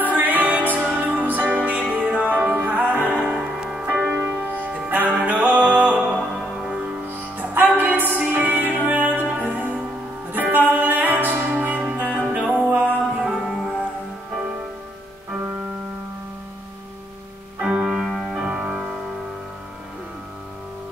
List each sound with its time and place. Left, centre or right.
0.0 s music: right
3.3 s music: centre
3.8 s music: right
7.3 s music: right; by 12.6 s centre
12.6 s music: right
13.3 s music: centre
17.6 s music: centre
17.8 s music: centre
18.3 s music: centre